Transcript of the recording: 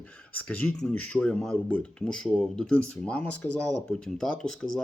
Скажіть мені, що я маю робити. Тому що в дитинстві мама сказала, потім тато сказав.